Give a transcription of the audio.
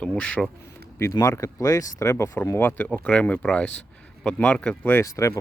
Тому що під marketplace треба формувати окремий прайс. Під marketplace треба.